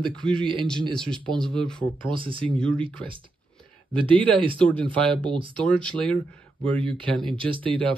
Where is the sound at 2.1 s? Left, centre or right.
Centre.